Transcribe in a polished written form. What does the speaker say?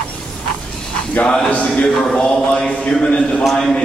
God is the giver of all life, human and divine. May